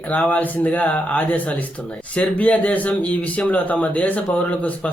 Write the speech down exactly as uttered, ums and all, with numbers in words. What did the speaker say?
రావాల్సిందిగా ఆదేశాలు ఇస్తున్నాయి. సెర్బియా దేశం ఈ విషయంలో తమ దేశ పౌరులకు.